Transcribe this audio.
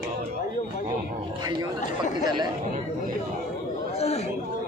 भाइयों तो चिपक के चले।